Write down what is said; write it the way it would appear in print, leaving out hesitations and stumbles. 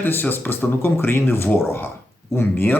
З представником країни ворога. Умєров.